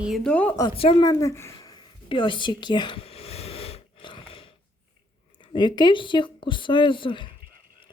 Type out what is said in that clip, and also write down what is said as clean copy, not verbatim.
Відео, а це в мене пьосики, який всіх кусає за.